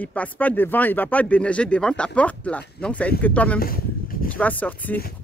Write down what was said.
Il passe pas devant, il va pas déneiger devant ta porte là. Donc ça veut dire que toi-même, tu vas sortir.